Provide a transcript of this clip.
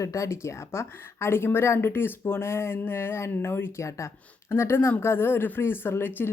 ഇട്ടിട്ട് അടിക്കുക. അപ്പോൾ അടിക്കുമ്പോൾ 2 ടീസ്പൂണ് എണ്ണ ഒഴിക്കുക കേട്ടോ. എന്നിട്ട് നമുക്കത് ഒരു ഫ്രീസറിൽ.